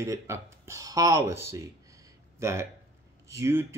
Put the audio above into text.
A policy that you do.